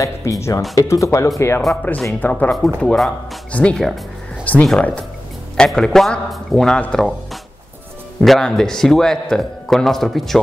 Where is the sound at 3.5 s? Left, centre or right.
Centre.